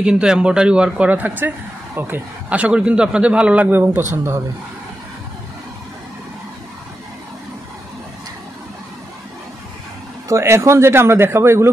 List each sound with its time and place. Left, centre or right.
0.0 s speech: centre; by 2.2 s right
2.5 s speech: centre
3.7 s speech: right
10.2 s speech: right